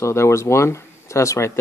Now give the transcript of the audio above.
So there was one test right there.